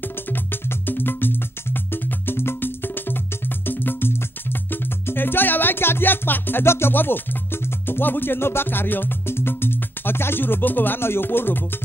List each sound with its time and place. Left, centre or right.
0.3 s music: left
6.6 s music: left
6.9 s music: left